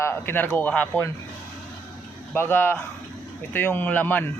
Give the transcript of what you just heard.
Kinargo kahapon. Baga, ito yung laman.